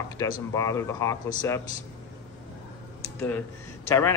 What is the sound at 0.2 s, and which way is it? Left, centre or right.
Speech, centre.